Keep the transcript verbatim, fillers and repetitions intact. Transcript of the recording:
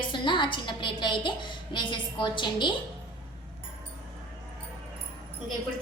ఉన్న ఆ చిన్న ప్లేట్లో అయితే వేసేసుకోవచ్చండి. ఇంకా ఇప్పుడు.